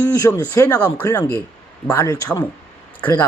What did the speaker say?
시험에 새 나가면 큰일 난 게 말을 참어. 그러다.